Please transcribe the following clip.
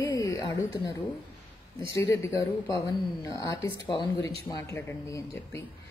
అడుగుతున్నారు శ్రీరెడ్డి గారు పవన్ ఆర్టిస్ట్ పవన్ గురించి మాట్లాడండి అని చెప్పి.